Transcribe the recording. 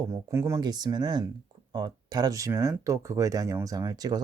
뭐 궁금한 게 있으면은 달아주시면 또 그거에 대한 영상을 찍어서.